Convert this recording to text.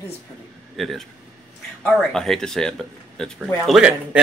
It is pretty. It is. All right. I hate to say it, but it's pretty. Well, look at it.